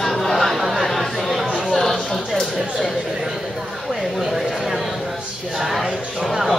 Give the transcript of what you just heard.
到那里对人说：“你这沉睡的人，为何这样起来？求告。